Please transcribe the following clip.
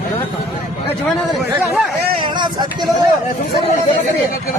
ಏ, ಅಣ್ಣ, ಸತ್ತಿಲ್ಲ.